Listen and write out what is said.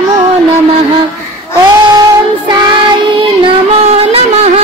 नमः। ॐ साई नमो नमः।